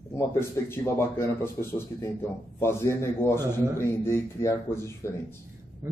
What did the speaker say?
Uma perspectiva bacana para as pessoas que tentam fazer negócios, empreender e criar coisas diferentes.